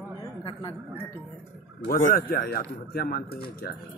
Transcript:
ये घटना घटी है। वजह क्या है? आत्महत्या मानते हैं क्या है?